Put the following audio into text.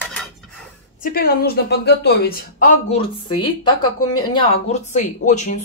Теперь нам нужно подготовить огурцы. Так как у меня огурцы очень